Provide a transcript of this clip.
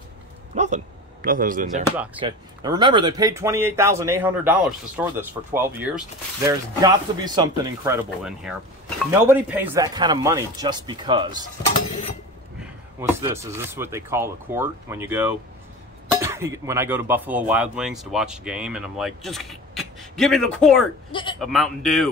Nothing. Nothing's in there. Box. Okay. Now remember, they paid $28,800 to store this for 12 years. There's got to be something incredible in here. Nobody pays that kind of money just because. What's this? Is this what they call a quart when you go, when I go to Buffalo Wild Wings to watch the game and I'm like, just give me the quart of Mountain Dew.